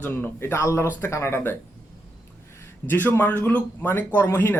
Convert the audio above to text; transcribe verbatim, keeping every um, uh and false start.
জন্য, এটা আল্লাহর হস্তে খানাটা দেয়। যেসব মানুষগুলো মানে কর্মহীন।